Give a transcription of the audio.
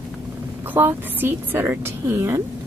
Cloth seats that are tan.